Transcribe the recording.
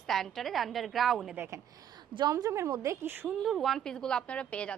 সেন্টারের আন্ডারগ্রাউন্ডে। দেখেন জমজমের মধ্যে কি সুন্দর ওয়ান পিসগুলো আপনারা পেয়ে যাচ্ছেন।